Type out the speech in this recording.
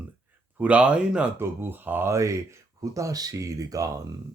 ফুরায় না তবু হায় হুতাশির গান।